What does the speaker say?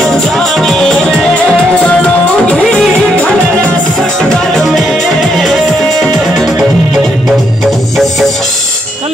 जानी रे, चलो घी घल शक्कर में।